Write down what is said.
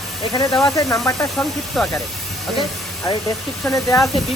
এখানে দেওয়া আছে নাম্বারটা সংক্ষিপ্ত আকারে, ওকে। আর এই ডেসক্রিপশনে দেওয়া আছে।